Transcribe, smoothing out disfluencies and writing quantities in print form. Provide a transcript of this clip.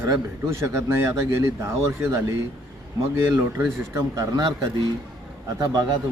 घरं भेटू शकत नाही. आता गेली 10 वर्षे झाली, मग हे लॉटरी सिस्टम करणार कधी? आता बघा.